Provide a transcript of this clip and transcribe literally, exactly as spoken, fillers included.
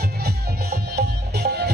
(no speech)